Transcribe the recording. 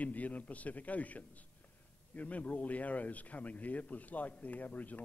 Indian and Pacific Oceans. You remember all the arrows coming here. It was like the Aboriginal